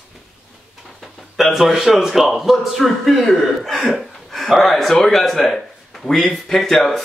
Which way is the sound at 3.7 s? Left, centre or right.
Centre.